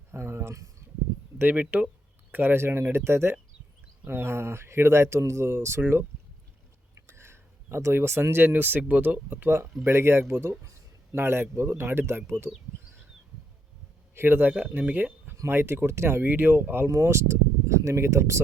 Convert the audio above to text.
ದಯವಿಟ್ಟು ಕಾರ್ಯಾಚರಣೆ ನಡೀತಾ ಇದೆ. ಹಿಡಿದಾಯ್ತು ಅನ್ನೋದು ಸುಳ್ಳು. ಅದು ಇವತ್ತು ಸಂಜೆ ನ್ಯೂಸ್ ಸಿಗ್ಬೋದು ಅಥವಾ ಬೆಳಗ್ಗೆ ಆಗ್ಬೋದು, ನಾಳೆ ಆಗ್ಬೋದು, ನಾಡಿದ್ದಾಗ್ಬೋದು. ಹಿಡಿದಾಗ ನಿಮಗೆ ಮಾಹಿತಿ ಕೊಡ್ತೀನಿ. ಆ ವಿಡಿಯೋ ಆಲ್ಮೋಸ್ಟ್ ನಿಮಗೆ ತಲುಪಿಸೋ.